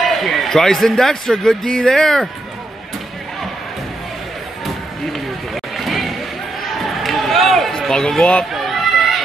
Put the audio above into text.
Tryson Dexter, good D there. Puck will go up.